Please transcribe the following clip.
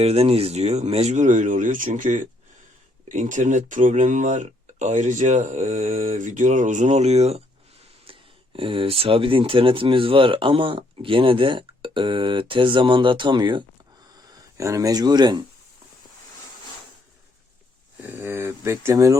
Yerden izliyor. Mecbur öyle oluyor. Çünkü internet problemi var. Ayrıca videolar uzun oluyor. Sabit internetimiz var ama gene de tez zamanda atamıyor. Yani mecburen beklemeli.